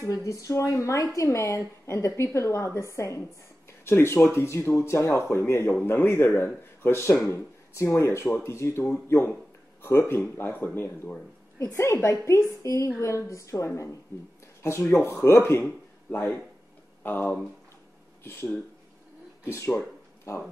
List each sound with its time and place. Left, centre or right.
0.0 s a man's voice: left